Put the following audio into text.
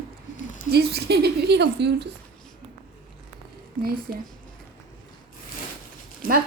Cips keyfi yapıyoruz. Neyse. Bak.